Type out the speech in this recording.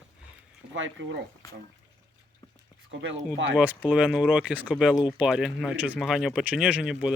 У 2 і півроку там. З кобилою У парі. 2,5 роки з кобилою у парі. Наче змагання в Печеніжині були.